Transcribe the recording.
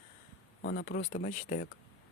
Вона просто, бачите, як.